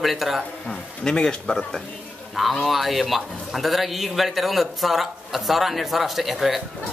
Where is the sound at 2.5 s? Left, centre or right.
Centre.